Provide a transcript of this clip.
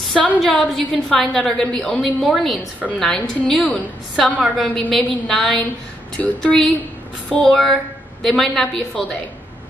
Some jobs you can find that are going to be only mornings from 9 to noon. Some are going to be maybe 9 to 3, 4. They might not be a full day.